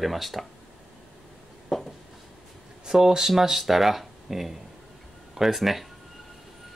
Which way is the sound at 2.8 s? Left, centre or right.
Centre.